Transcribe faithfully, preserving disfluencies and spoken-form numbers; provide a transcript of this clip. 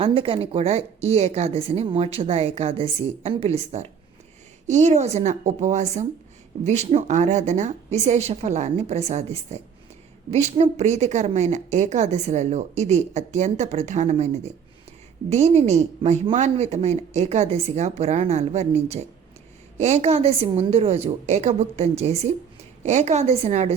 అందుకని కూడా ఈ ఏకాదశిని మోక్షద ఏకాదశి అని పిలుస్తారు. ఈ రోజున ఉపవాసం, విష్ణు ఆరాధన విశేష ఫలాన్ని ప్రసాదిస్తాయి. విష్ణు ప్రీతికరమైన ఏకాదశులలో ఇది అత్యంత ప్రధానమైనది. దీనిని మహిమాన్వితమైన ఏకాదశిగా పురాణాలు వర్ణించాయి. ఏకాదశి ముందు రోజు ఏకభుక్తం చేసి ఏకాదశి నాడు.